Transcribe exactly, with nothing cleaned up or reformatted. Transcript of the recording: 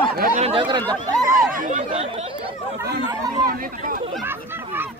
Keren, keren, keren.